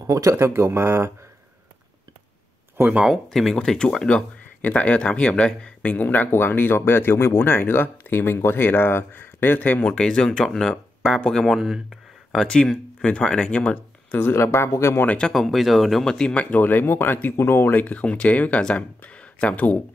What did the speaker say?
Hỗ trợ theo kiểu mà hồi máu thì mình có thể trụ lại được. Hiện tại thám hiểm đây, mình cũng đã cố gắng đi rồi, bây giờ thiếu 14 này nữa thì mình có thể là lấy được thêm một cái dương chọn ba Pokemon chim huyền thoại này. Nhưng mà thực sự là ba Pokemon này chắc là bây giờ nếu mà team mạnh rồi lấy mỗi con Articuno lấy cái khống chế với cả giảm giảm thủ.